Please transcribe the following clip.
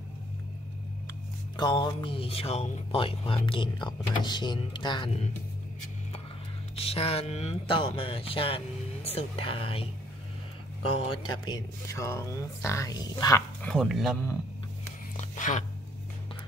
ก็มีช่องปล่อยความเย็นออกมาเช่นกัน ชั้นต่อมาชั้นสุดท้าย ก็จะเป็นช่องใส่ผักผล ผัก